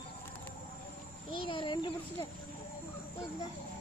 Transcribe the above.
ஏய், நான் ரெண்டு பிடிச்சிட்டேன்.